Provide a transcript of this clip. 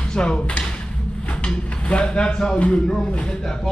So that's how you would normally hit that ball.